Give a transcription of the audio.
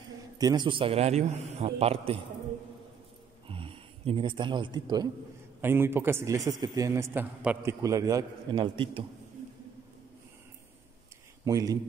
Tiene su sagrario aparte. Y mira, está en lo altito, ¿eh? Hay muy pocas iglesias que tienen esta particularidad en altito. Muy limpio.